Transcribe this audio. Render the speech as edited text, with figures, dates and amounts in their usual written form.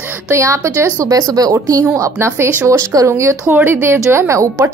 तो यहाँ पे जो है सुबह सुबह उठी हूँ, अपना फेस वॉश करूंगी और थोड़ी देर जो है मैं ऊपर।